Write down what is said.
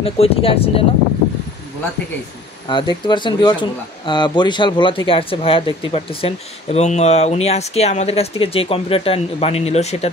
কই থেকে আসছেন যেন? ভোলা থেকে আইছি। দেখতে পাচ্ছেন ভিউয়ার্স, বরিশাল ভোলা থেকে আসছে ভাইয়া, দেখতেই পারতেছেন। এবং উনি আজকে আমাদের কাছ থেকে যে কম্পিউটারটা বানিয়ে নিল সেটা।